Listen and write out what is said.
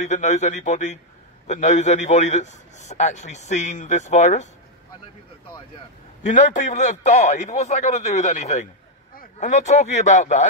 That knows anybody that knows anybody that's actually seen this virus? I know people that have died, yeah. You know people that have died? What's that got to do with anything? I'm not talking about that.